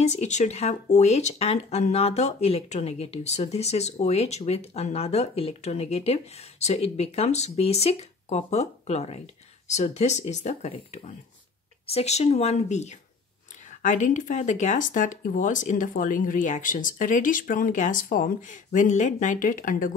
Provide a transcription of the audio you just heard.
It should have OH and another electronegative. So this is OH with another electronegative. So it becomes basic copper chloride. So this is the correct one. Section 1B. Identify the gas that evolves in the following reactions. A reddish brown gas formed when lead nitrate undergoes